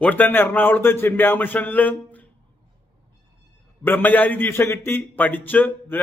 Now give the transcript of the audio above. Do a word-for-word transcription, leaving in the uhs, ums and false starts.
ഒരുത്തൻ എറണാകുളത്ത് ചിന്മയാ മിഷനിൽ ബ്രഹ്മചാരി ദീക്ഷ കിട്ടി പഠിച്ച്.